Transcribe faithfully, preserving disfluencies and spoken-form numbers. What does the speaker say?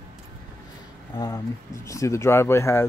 Um, you can see the driveway has